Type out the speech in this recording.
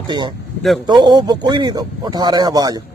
हैं। देखो। तो वो कोई नहीं उठा रहे आवाज।